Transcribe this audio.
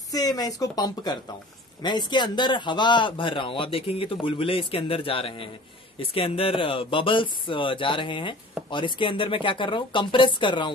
से मैं इसको पंप करता हूँ, मैं इसके अंदर हवा भर रहा हूँ। आप देखेंगे तो बुलबुले इसके अंदर जा रहे हैं, इसके अंदर बबल्स जा रहे हैं और इसके अंदर मैं क्या कर रहा हूँ, कंप्रेस कर रहा हूँ।